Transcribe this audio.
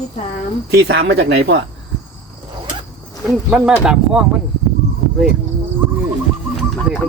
ที่สาม ที่สามมาจากไหนพ่อ มันมาตามห้องมัน เลข